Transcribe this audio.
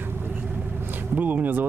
Был у меня.